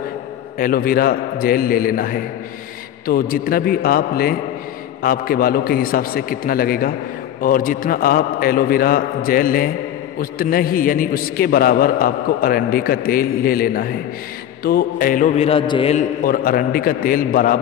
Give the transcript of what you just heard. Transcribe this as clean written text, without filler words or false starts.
Aloe vera gel ले लेना है। तो जितना भी आप लें आपके बालों के हिसाब से कितना लगेगा, और जितना आप aloe vera gel लें उतना ही यानी उसके बराबर आपको अरंडी का तेल ले लेना है। तो aloe vera gel और अरंडी का तेल बराबर।